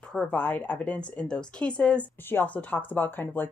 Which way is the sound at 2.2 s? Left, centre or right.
Left.